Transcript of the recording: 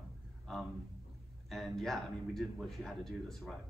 And yeah, I mean, we did what you had to do to survive.